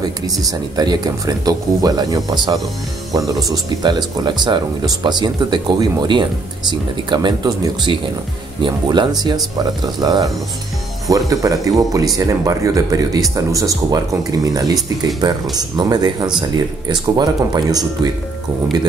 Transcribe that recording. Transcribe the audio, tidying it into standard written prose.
Crisis sanitaria que enfrentó Cuba el año pasado, cuando los hospitales colapsaron y los pacientes de COVID morían sin medicamentos ni oxígeno, ni ambulancias para trasladarlos. Fuerte operativo policial en barrio de periodista Luz Escobar con criminalística y perros. No me dejan salir. Escobar acompañó su tuit con un video.